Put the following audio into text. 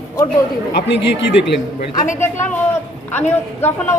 ওর বৌদি। আপনি গিয়ে কি দেখলেন বাড়িতে? আমি দেখলাম ও, আমি যখন।